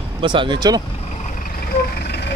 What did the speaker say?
बस आ गई, चलो।